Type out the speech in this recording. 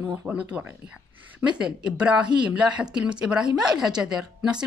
ونوح ولوط وغيرها. مثل إبراهيم، لاحظ كلمة إبراهيم ما إلها جذر، بنفس.